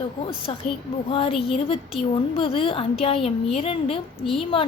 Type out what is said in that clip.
சஹீஹ் புகாரி 29 அத்தியாயம் 2 ஈமான்.